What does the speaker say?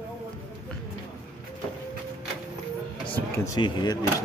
As you can see here, this